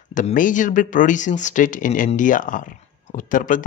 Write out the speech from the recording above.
The major brick producing state in India are Uttar Pradesh.